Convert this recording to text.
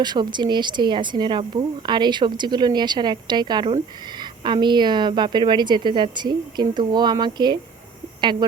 সবজি নিয়ে এসছে ইয়াসিনের আব্বু। আর এই সবজিগুলো নিয়ে আসার একটাই কারণ, আমি বাপের বাড়ি যেতে যাচ্ছি, কিন্তু ও আমাকে একবার।